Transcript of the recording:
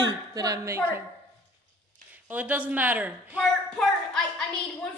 That I'm making. Well, it doesn't matter. Part. I made one.